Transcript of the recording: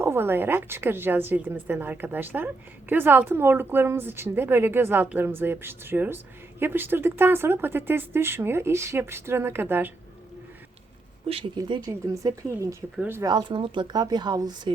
Ovalayarak çıkaracağız cildimizden arkadaşlar. Gözaltı morluklarımız için de böyle göz altlarımıza yapıştırıyoruz. Yapıştırdıktan sonra patates düşmüyor. İş yapıştırana kadar. Bu şekilde cildimize peeling yapıyoruz ve altına mutlaka bir havlu.